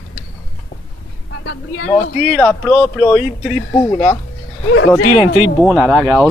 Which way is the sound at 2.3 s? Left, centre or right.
Centre.